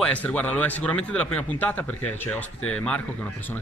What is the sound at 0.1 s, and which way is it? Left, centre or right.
Speech, centre.